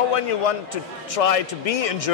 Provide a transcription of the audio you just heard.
When you want to try to be in